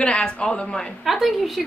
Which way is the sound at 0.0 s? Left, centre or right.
Centre.